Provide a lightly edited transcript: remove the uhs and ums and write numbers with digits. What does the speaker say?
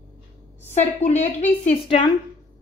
Circulatory system.